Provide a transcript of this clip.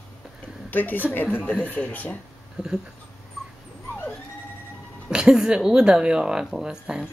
Тој ти смета да не седиш, а? Ќе се удави ова кога ставим.